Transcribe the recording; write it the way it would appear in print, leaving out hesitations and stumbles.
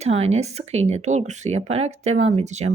Tane sık iğne dolgusu yaparak devam edeceğim.